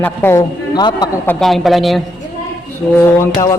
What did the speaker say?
Anak ko. Ah, pagkain pala niya yun. So, ang tawag